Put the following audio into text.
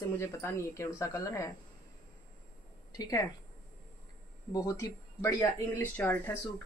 मुझे पता नहीं है कौन सा कलर है, ठीक है। बहुत ही बढ़िया इंग्लिश चार्ट है सूट।